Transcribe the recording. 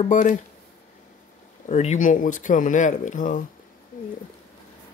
Buddy? Or you want what's coming out of it, huh? Yeah.